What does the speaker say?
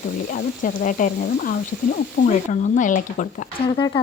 അത് ചെറുതായിട്ട് അരിഞ്ഞതും ആവശ്യത്തിന് ഉപ്പും കൂടി ഇട്ടൊന്ന് ഇളക്കി കൊടുക്കുക. ചെറുതായിട്ട്.